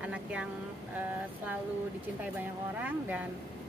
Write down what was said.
Anak yang selalu dicintai banyak orang dan.